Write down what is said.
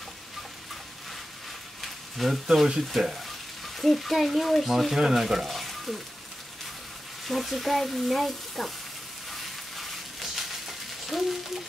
絶対美味しいって。絶対に美味しい。間違いないから。うん。間違いないかも。